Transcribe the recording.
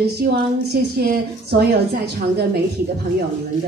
希望谢谢所有在场的媒体的朋友，你们的。